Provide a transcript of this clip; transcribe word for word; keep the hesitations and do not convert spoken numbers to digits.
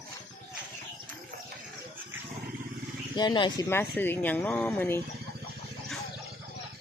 ยายหน่อยสิมาซื้ออหย่างน้อมื้อนี้